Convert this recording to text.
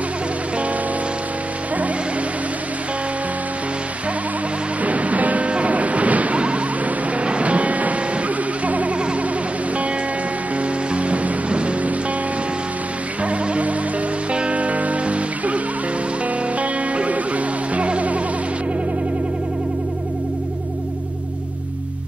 (no speech)